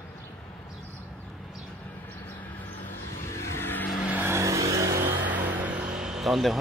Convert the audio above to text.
Tonde.